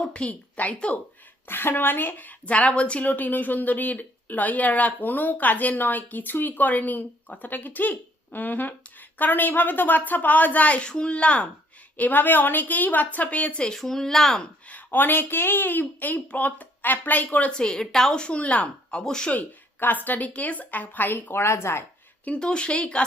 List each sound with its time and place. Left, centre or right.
0.1 s a woman's voice: left
1.5 s a woman's voice: left
11.9 s a woman's voice: left
13.7 s a woman's voice: centre
14.7 s a woman's voice: left
17.6 s a woman's voice: centre
19.3 s a woman's voice: left
21.4 s speech: left
22.4 s a woman's voice: centre